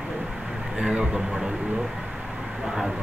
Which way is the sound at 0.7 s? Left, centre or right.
Centre.